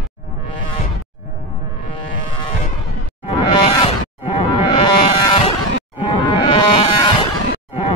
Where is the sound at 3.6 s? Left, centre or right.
Centre.